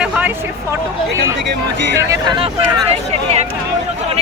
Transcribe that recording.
হয় সে ফটকটি ভেঙে ফেলা হয়েছে, সেটি এখন পর্যন্ত অনেক।